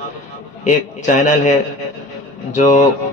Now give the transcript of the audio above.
एक चैनल है जो।